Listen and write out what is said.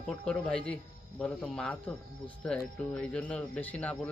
Support করো ভাইজি, বলো তো মা তো বুঝতে হয় একটু, এই জন্য বেশি না বললে।